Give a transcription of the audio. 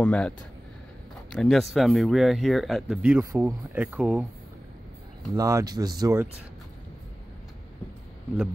Format. And yes, family, we are here at the beautiful Eco Lodge Resort.